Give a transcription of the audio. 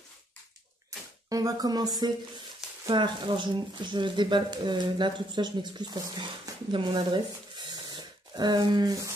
On va commencer par... Alors je déballe là toute seule, je m'excuse parce qu'il y a mon adresse.